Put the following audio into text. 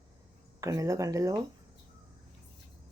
കണ്ടല്ലോ കണ്ടല്ലോ.